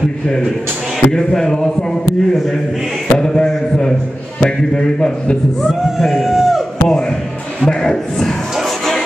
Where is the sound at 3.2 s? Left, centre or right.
Centre.